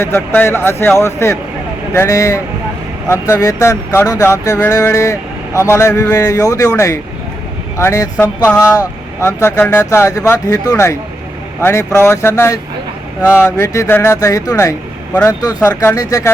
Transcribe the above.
जगता येईल असे अवस्थेत त्याने आमचं वेतन काढून द्या. आमच्या वेळोवेळी आम्हाला ही वेळ येऊ देऊ नये आणि संप हा आमचा करण्याचा अजिबात हेतू नाही आणि प्रवाशांना वेठी धरण्याचा हेतू नाही, परंतु सरकारने जे काय.